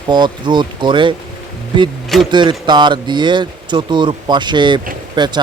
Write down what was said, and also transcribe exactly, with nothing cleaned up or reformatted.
পথ রোধ করে বিদ্যুতের তার দিয়ে চতুর্পাশে পেঁচা।